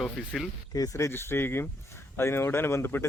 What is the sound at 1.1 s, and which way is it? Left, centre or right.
Speech, left.